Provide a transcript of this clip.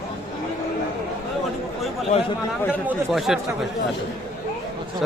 65। আচ্ছা।